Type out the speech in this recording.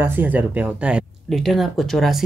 84,000 रुपया होता है। रिटर्न आपको 84।